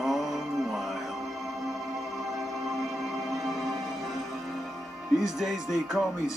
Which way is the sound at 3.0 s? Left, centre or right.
Centre.